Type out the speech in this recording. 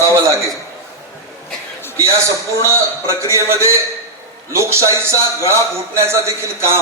लागेल की या संपूर्ण प्रक्रियेमध्ये लोकशाहीचा गळा घोटण्याचा देखील काम.